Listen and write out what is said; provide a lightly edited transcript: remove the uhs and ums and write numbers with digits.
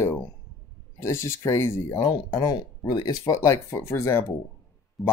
It's just crazy. I don't really, it's for, like, for example,